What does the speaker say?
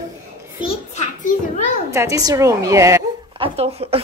See Tati's room. Tati's room, yeah. Attends.